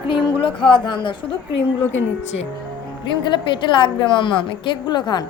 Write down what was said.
ক্রিমগুলো খাওয়া ধান্দা, শুধু ক্রিমগুলোকে নিচ্ছে। ক্রিম খেলে পেটে লাগবে মাম্মা, কেকগুলো খান।